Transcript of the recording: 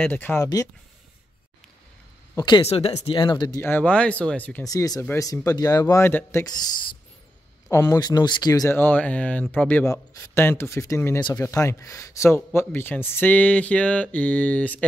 The car a bit. Okay, so that's the end of the DIY. So as you can see, it's a very simple DIY that takes almost no skills at all and probably about 10 to 15 minutes of your time. So what we can say here is